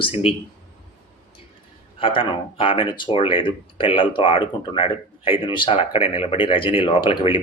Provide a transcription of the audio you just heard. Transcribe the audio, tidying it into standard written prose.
చూసింది. అతను ఆమెను చూడలేదు. పిల్లలతో ఆడుకుంటున్నాడు. 5 నిమిషాలు అక్కడే నిలబడి రజని లోపలికి వెళ్ళి.